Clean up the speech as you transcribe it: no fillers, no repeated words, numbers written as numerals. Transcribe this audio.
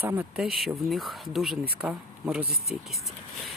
Саме те, що в них дуже низька морозостійкість.